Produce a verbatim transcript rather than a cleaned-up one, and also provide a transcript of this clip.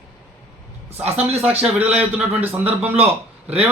Assembly సాక్షిగా విడుదలవుతున్నటువంటి సందర్భంలో రేవంత్.